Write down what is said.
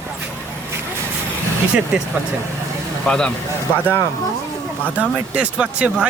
কিসের টেস্ট পাচ্ছেন? বাদাম। বাদাম, বাদামের টেস্ট পাচ্ছে ভাই।